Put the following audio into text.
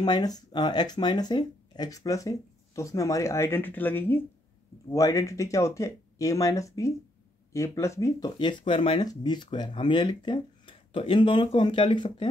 Minus x minus a x plus a, तो उसमें हमारी आइडेंटिटी लगेगी। वो आइडेंटिटी क्या होती है, a minus b a plus b, तो a square minus b square हम ये लिखते हैं। तो इन दोनों को हम क्या लिख सकते हैं?